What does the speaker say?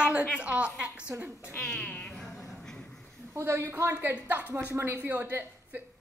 Salads are excellent. Although you can't get that much money for your.